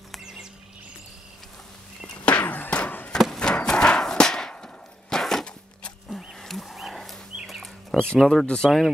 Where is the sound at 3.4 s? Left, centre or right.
Centre.